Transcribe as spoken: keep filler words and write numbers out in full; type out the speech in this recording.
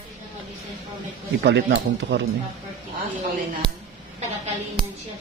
Ipalit na akong to karon eh. Ah, sa Calinan. Taga-Calinan siya.